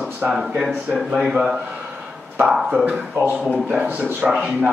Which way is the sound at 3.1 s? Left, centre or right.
Right.